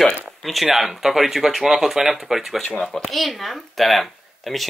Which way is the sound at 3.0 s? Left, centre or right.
Centre.